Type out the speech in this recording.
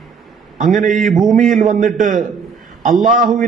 അങ്ങനെ ഈ ഭൂമിയിൽ വന്നിട്ട് അള്ളാഹുവിനെ